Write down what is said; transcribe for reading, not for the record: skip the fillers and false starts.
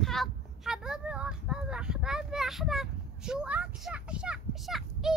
حبابي وحبابي حبابي حبابي شو شا شا شا.